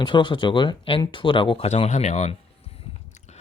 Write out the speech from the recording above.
초록색 쪽을 N2라고 가정을 하면.